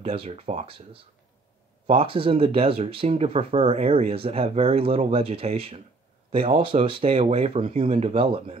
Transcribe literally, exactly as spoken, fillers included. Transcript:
Desert foxes. Foxes in the desert seem to prefer areas that have very little vegetation. They also stay away from human development.